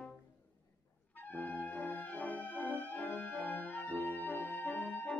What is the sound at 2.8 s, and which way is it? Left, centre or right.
Music, left.